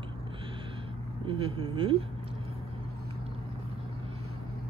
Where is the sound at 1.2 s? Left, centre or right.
Centre.